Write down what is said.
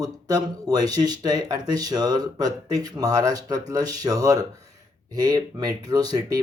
उत्तम वैशिष्ट्य आहे आणि ते शहर, प्रत्येक महाराष्ट्रातलं शहर हे मेट्रो सिटी.